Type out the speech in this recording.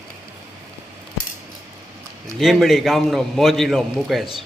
લીમડી ગામનો મોજીલો મુકેશ.